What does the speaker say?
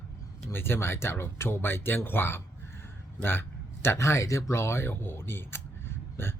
ไม่ใช่หมายจับเราโชว์ใบแจ้งความ นะจัดให้เรียบร้อยโอ้โหนี่ นะ